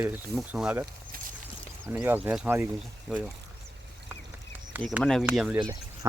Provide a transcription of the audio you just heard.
મૂકશું આગળ. અને જો આ ભેંસ આવી ગઈ છે, જોજો. એ કે મને વિડીયામાં લે લે.